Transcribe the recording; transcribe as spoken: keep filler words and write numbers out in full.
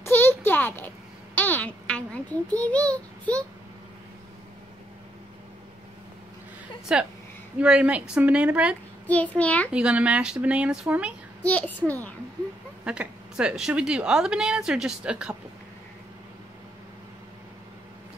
Together. And I'm watching T V. See? So, you ready to make some banana bread? Yes, ma'am. Are you gonna mash the bananas for me? Yes, ma'am. Okay. So, should we do all the bananas or just a couple?